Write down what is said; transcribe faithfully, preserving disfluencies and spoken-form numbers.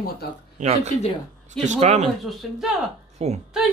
Отак. Як? Все підряд. З І з кишками? головою, з усім. Да. Фу. Та.